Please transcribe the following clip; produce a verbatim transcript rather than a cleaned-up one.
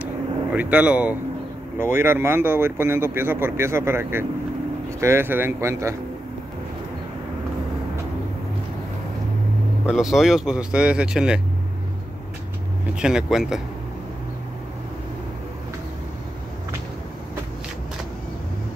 Ahorita lo, lo voy a ir armando, voy a ir poniendo pieza por pieza para que ustedes se den cuenta. Pues los hoyos, pues ustedes échenle, échenle cuenta.